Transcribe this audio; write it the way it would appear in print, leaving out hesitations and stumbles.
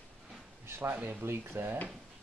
Slightly oblique there.